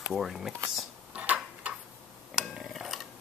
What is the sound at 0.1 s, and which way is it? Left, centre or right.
Speech, centre.